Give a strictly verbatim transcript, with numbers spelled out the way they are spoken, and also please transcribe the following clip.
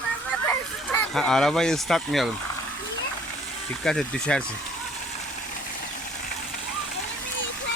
Ha, arabayı ıslatmayalım. Dikkat et, düşersin.